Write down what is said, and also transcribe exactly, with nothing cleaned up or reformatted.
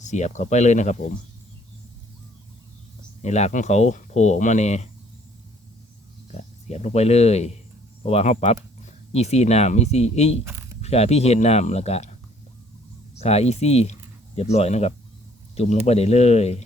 เสียบเข้าไปเลยนะครับผม ในรากของเขาโผล่ออกมาเนี่ย ก็เสียบลงไปเลย เพราะว่าเขาปรับ E C น้ำ E C เอ้ยค่า pH น้ำแล้วก็ ค่า E C เรียบร้อยนะครับ จุ่มลงไปได้เลย